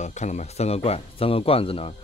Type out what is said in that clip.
看到没？三个罐子呢。